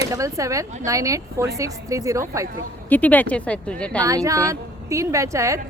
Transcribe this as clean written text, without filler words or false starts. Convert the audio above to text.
7798463053. किती बॅचेस आहेत तुझे टायमिंग? माझ्या तीन बॅच आहेत.